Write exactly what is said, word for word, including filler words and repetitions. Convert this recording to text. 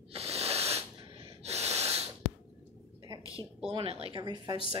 I keep blowing it like every five seconds.